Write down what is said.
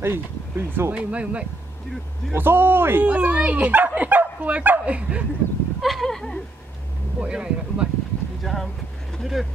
はい、はい、そう。うまいうまいうまい。遅い。遅い。怖い怖い。お、偉い偉い、うまい。ジャンプ。